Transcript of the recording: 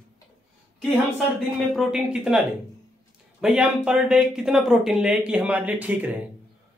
कि हम सर दिन में प्रोटीन कितना लें, भैया हम पर डे कितना प्रोटीन लें कि हमारे लिए ठीक रहे।